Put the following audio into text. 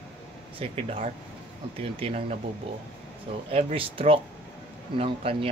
Sacred Heart. Unti-unti nang nabubuo. So every stroke ng kanya.